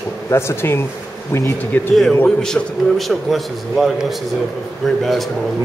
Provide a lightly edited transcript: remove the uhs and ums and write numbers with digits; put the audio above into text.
That's the team we need to get to be more consistent. We show glimpses, a lot of glimpses of great basketball.